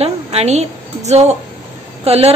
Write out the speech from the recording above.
आणि जो कलर.